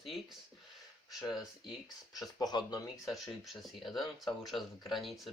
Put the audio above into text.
X, przez x, przez pochodną x, czyli przez 1, cały czas w granicy.